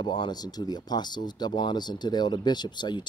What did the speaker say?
Double honors unto the apostles, double honors unto the elder bishops. Salutations.